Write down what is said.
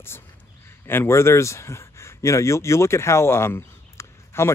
And where there's, you know, you look at how much